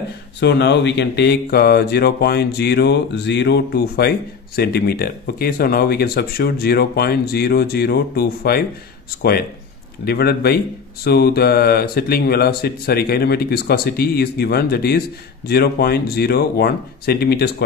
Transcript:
So now we can take 0.0025 centimeter. Okay, so now we can substitute 0.0025 square divided by, so the settling velocity, sorry, kinematic viscosity is given, that is 0.01 centimeter square.